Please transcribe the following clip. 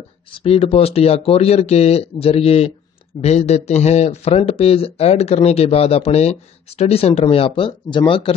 Speed post या courier के जरिए भेज देते हैं। Front page add करने के बाद अपने स्टडी सेंटर में आप जमा कर।